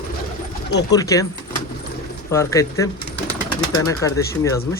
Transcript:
Okurken fark ettim. Bir tane kardeşim yazmış.